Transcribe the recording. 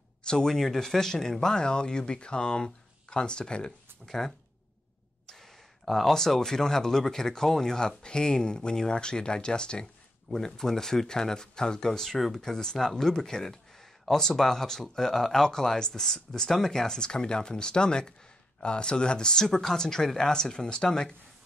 So when you're deficient in bile, you become constipated, okay? Also, if you don't have a lubricated colon, you'll have pain when you actually are digesting, when the food kind of goes through because it's not lubricated. Also, bile helps alkalize the stomach acids coming down from the stomach. So they'll have the super concentrated acid from the stomach.